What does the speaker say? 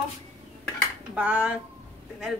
Va a tener